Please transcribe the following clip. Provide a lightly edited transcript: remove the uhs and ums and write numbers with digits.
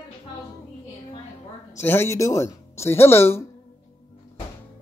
Say, how you doing? Say hello.